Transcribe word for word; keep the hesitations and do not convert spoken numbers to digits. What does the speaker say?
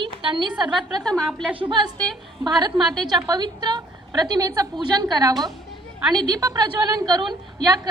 त्यांनी सर्वात प्रथम आपल्या शुभ हस्ते भारत मातेच्या पवित्र प्रतिमेचं पूजन करावं आणि दीपप्रज्वलन करून या.